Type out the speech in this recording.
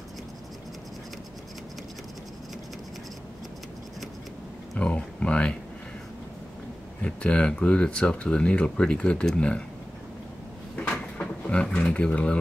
Oh my. It glued itself to the needle pretty good, didn't it? I'm going to give it a little